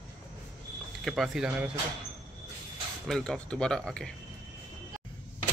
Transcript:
के पास ही जाना है वैसे तो। मिलता हूँ दोबारा आके।